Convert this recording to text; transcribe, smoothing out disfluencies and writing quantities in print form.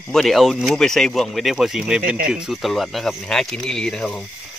บ่ได้เอาหนูไปใส่บ่วงไว้ได้ พอสิมันเป็นถืกสู่ตลอดนะครับ นี่หากินอีหลีนะครับผม